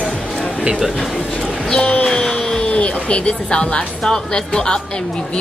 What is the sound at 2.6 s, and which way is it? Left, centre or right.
A woman's voice, left.